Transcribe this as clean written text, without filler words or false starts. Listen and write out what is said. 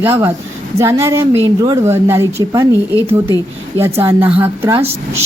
गावात जाणाऱ्या मेन रोडवर नालीचे पाणी येत होते. याचा नाहक त्रास.